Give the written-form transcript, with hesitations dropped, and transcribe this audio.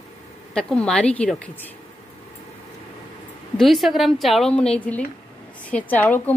ତାକୁ ମାରିକି ରଖିଛି। 200 ଗ୍ରାମ ଚାଉଳ ମୁଁ ନେଇଥିଲି, ସେ ଚାଉଳକୁ।